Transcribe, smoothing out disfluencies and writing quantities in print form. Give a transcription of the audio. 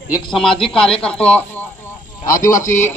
एक सामाजिक कार्यकर्तो आदिवासी।